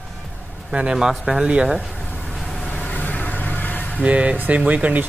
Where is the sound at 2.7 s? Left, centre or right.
Left.